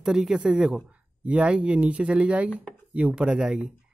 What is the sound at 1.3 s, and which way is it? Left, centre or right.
Speech, right.